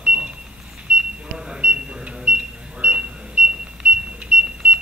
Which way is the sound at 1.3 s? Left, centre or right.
Centre.